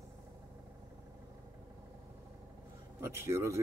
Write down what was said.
Patrzcie,